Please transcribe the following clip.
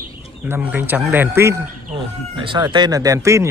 Năm cánh trắng đèn pin. Ồ, tại sao lại tên là đèn pin nhỉ?